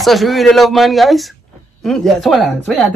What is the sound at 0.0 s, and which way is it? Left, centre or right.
Speech, centre.